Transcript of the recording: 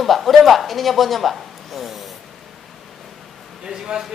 Mbak. Udah Mbak, ininya bonnya Mbak.